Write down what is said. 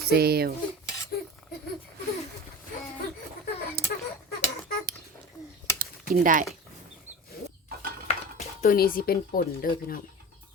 เซล กินได้ ตัวนี้สิเป็นป่นเด้อพี่น้อง